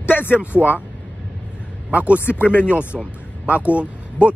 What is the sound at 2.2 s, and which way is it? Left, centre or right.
Speech, left.